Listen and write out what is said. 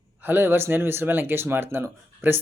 Hello ఎవర్స్, నేను విశ్రమ లంకేష్ మాట్లాడుతున్నాను.